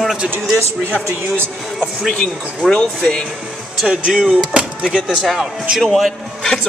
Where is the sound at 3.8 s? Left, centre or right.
Centre.